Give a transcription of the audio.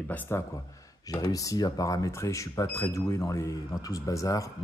Basta, quoi. J'ai réussi à paramétrer, je suis pas très doué dans tout ce bazar.